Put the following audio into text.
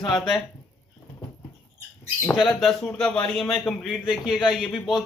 साथ है। इंशाल्लाह 10 सूट का वॉल्यूम है, कंप्लीट देखिएगा। ये भी बहुत।